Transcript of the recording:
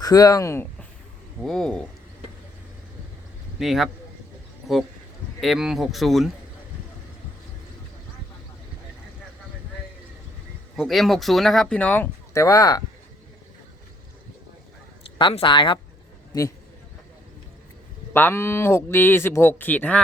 เครื่อง โอ้ นี่ครับ 6 M 60 6 M 60นะครับพี่น้อง แต่ว่า ปั๊มสายครับ นี่ ปั๊ม 6D 16-5